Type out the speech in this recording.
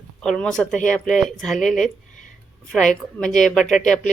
Almost आता हे आपले झालेले आहेत फ्राय, म्हणजे बटाटे आपले.